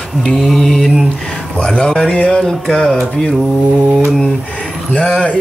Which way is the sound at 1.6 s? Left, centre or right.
Centre.